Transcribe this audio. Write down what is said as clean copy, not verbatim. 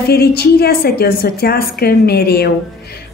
Fericirea să te însoțească mereu.